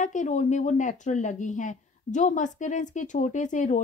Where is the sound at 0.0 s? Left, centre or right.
Left.